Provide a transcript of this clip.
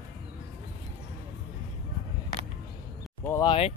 Vamos lá, hein?